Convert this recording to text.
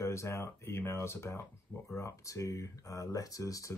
Goes out, emails about what we're up to, letters to